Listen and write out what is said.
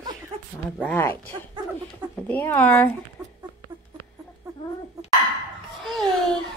All right, here they are. Okay.